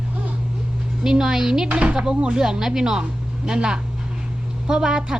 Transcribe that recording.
นิดหน่อยนิดนึงก็บ่ฮู้เรื่องนะพี่น้องนั่นล่ะ เพราะว่าถ้า